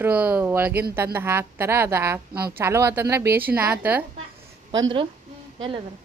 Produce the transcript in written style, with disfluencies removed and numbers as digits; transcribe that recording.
ಒಳಗಿನ ತಂದು ಹಾಕ್ತಾರ. ಅದು ಚಾಲೂ ಆತಂದ್ರೆ ಬೇಷಿನ ಆತ. ಬಂದರು ಎಲ್ಲದ್ರ.